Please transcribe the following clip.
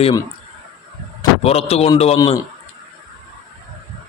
പുറത്തു കൊണ്ടുവന്ന്.